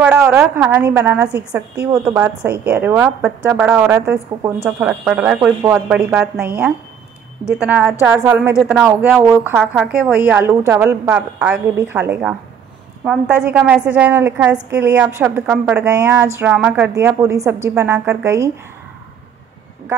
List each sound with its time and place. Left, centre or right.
0.0 s a woman's voice: centre